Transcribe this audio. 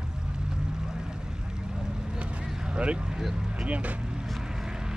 Ready? Yep. Begin.